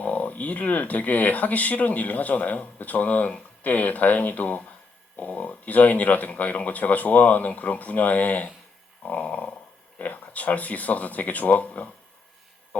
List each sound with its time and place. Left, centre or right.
0.0 s speech: left
9.0 s dog: left
10.0 s speech: left